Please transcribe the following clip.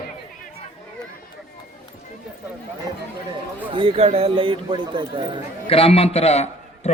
ಈ ಕಡೆ ಲೈಟ್ ಬಡಿತೈತ. ಗ್ರಾಮಾಂತರ.